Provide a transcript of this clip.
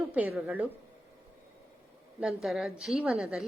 ಏರುಪೇರುಗಳು, ನಂತರ ಜೀವನದಲ್ಲಿ.